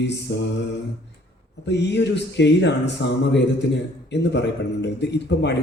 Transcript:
സ. അപ്പൊ ഈ ഒരു സ്കെയിലാണ് സാമവേദത്തിന് എന്ന് പറയപ്പെടുന്നുണ്ട്. ഇത് ഇപ്പം പാടി.